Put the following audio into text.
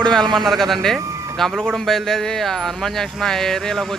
వెళ్ళమన్నారు కదండి. గంపలగూడెం బయలుదేరి హనుమాన్ జంక్షన్ ఆ ఏరియాలోకి.